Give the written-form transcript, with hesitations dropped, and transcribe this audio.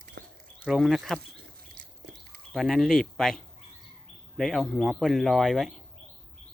ลงนะครับ วันนั้นรีบไป เลยเอาหัวเปิ้นลอยไว้